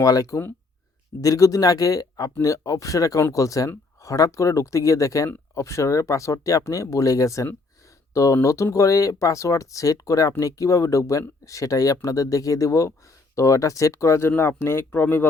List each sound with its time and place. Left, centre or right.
0.0 s speech: left